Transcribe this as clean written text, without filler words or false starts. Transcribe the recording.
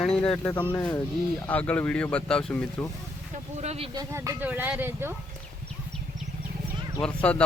એટલે તમને હજી આગળ વિડીયો બતાવશું મિત્રો. તો પૂરો વિડીયો સાથે જોડાઈ રહેજો. વરસાદ.